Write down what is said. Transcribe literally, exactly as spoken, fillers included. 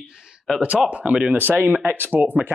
At the top, and we're doing the same export from account.